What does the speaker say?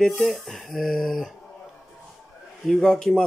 れて、湯がきま。